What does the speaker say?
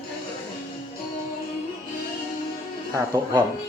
ทาโต๊ะพร้อม